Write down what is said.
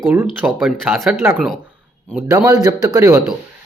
કુલ 6.66 લાખનો મુદ્દામાલ જપ્ત કર્યો હતો.